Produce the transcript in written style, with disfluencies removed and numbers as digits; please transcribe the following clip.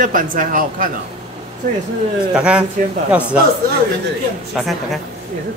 这板材好好看哦。这也是打开钥匙啊！ 22元一片，打开打开。也是。